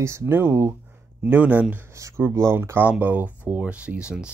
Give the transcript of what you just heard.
New Noonan Screwblown combo for Season